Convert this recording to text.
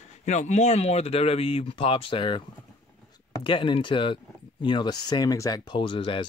You know, more and more the WWE pops, they're getting into, you know, the same exact poses as